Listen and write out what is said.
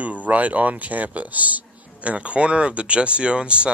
Right on campus, in a corner of the Jesse Owens.